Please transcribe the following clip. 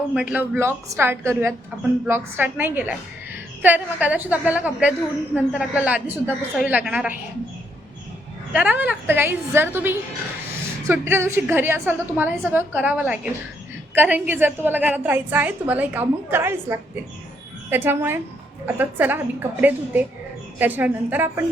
म्हटलं vlog start करूयात. आपण व्लॉग स्टार्ट नाही केला आहे, तर मग कदाचित आपल्याला कपडे धुवून नंतर आपल्याला लादीसुद्धा पुसावी लागणार आहे. करावं लागतं काही. जर तुम्ही सुट्टीच्या दिवशी घरी असाल तर तुम्हाला हे सगळं करावं लागेल, कारण की जर तुम्हाला घरात राहायचं आहे, तुम्हाला हे कामं करावीच लागते. त्याच्यामुळे आता चला, मी कपडे धुते, त्याच्यानंतर आपण.